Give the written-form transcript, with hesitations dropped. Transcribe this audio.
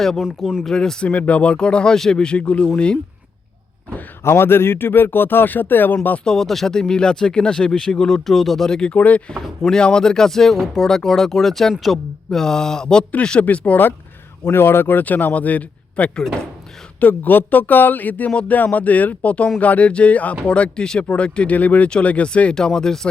এবং কোন গ্রেডের সিমেন্ট ব্যবহার করা হয়, সে বিষয়গুলো উনি আমাদের ইউটিউবের কথার সাথে এবং বাস্তবতার সাথে মিল আছে কিনা সেই বিষয়গুলো একটু তদারকি করে উনি আমাদের কাছে প্রোডাক্ট অর্ডার করেছেন। 3200 পিস প্রোডাক্ট উনি অর্ডার করেছেন আমাদের ফ্যাক্টরিতে। তো গতকাল ইতিমধ্যে আমাদের প্রথম গাড়ির যে প্রোডাক্টটি, সে প্রোডাক্টটি ডেলিভারি চলে গেছে। এটা আমাদের।